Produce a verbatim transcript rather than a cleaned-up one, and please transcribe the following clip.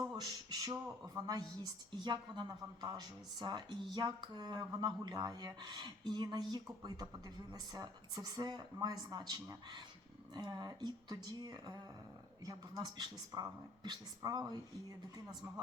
Того, що вона їсть, і як вона навантажується, і як е, вона гуляє, і на її копита подивилася. Це все має значення. Е, І тоді е, якби в нас пішли справи. Пішли справи, і дитина змогла.